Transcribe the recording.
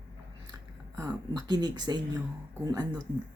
Makinig sa inyo kung ano.